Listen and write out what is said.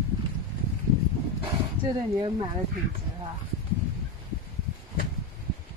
这对牛买的挺值哈。